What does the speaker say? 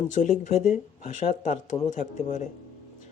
আঞ্চলিক ভেদে ভাষার তারতম্য থাকতে পারে।